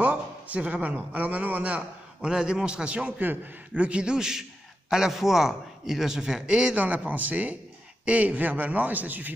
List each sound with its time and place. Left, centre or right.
0.0 s a sound: right
0.9 s a man's voice: right
2.2 s a man's voice: centre; by 9.3 s right